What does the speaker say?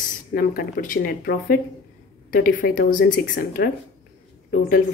நம்ம கண்டுபிடிச்ச net profit 35,600, total.